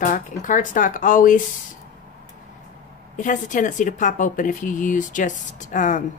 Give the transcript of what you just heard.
And cardstock always, it has a tendency to pop open if you use just